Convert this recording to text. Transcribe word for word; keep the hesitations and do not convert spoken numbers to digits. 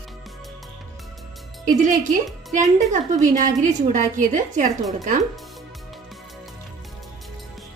ഇതിലേക്ക് രണ്ട് കപ്പ് വിനാഗിരി ചൂടാക്കിയത് ചേർത്ത് കൊടുക്കാം.